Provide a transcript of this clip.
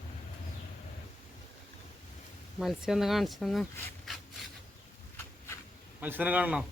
മത്സ്യം ഒന്ന് കാണിച്ചു തന്നെ. മത്സ്യം കാണണോ?